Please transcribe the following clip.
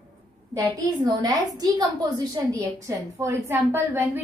That is known as decomposition reaction. For example, when we